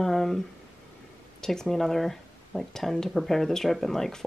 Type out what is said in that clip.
Takes me another like 10 to prepare the strip and like